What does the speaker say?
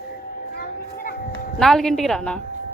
4ంటికి రానా?